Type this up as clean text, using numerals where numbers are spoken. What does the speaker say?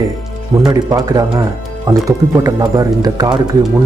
முன்னாடி பார்க்குறாங்க. அந்த தொப்பி போட்ட நபர் இந்த காருக்கு.